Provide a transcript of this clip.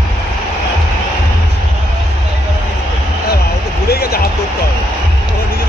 ও তো ভুলেই গেছে হাত ধরতে হবে। ও নিজে।